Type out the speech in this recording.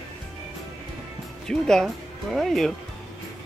Judah, where are you?